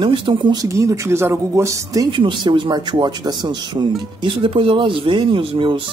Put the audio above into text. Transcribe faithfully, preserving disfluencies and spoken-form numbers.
Não estão conseguindo utilizar o Google Assistente no seu smartwatch da Samsung. Isso depois elas verem os meus.